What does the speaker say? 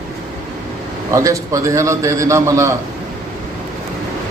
August 15వ తేదీన మన